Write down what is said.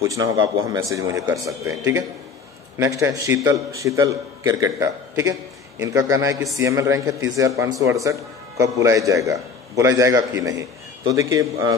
पूछना होगा आप वहाँ मैसेज मुझे कर सकते हैं, ठीक है। नेक्स्ट है शीतल शीतल केरकेट्टा, ठीक है। इनका कहना है कि CML rank है 30,568, कब बुलाया जाएगा कि नहीं। तो देखिए